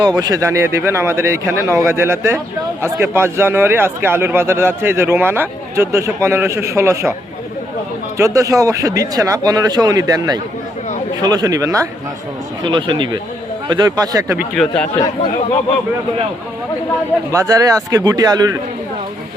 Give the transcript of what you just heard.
অবশ্যই জানিয়ে দিবেন। আমাদের এইখানে নওগাঁ জেলাতে আজকে 5 জানুয়ারি, আজকে আলুর বাজারে যাচ্ছে এই যে রোমানা 1400, 1500, 1600। 1400 অবশ্য দিচ্ছে না, 1500 উনি দেন নাই, 1600 নিবেন না? 1600 নিবে। ওই যে ওই পাশে একটা বিক্রি হচ্ছে, আসেন। বাজারে আজকে গুটি আলুর।